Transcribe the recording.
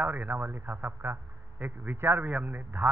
और इनाम अली खान साहब का एक विचार भी हमने।